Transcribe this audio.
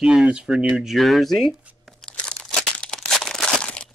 Hughes for New Jersey.